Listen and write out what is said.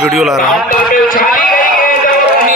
Video ला रहा हूँ।